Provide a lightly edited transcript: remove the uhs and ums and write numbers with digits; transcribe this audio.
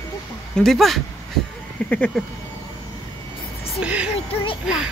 Hindi pa. Sige, tuloy na.